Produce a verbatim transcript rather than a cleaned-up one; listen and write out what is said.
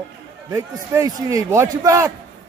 Make the space you need. Watch your back.